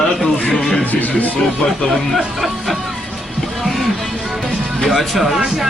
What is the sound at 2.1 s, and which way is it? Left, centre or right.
Speech, centre.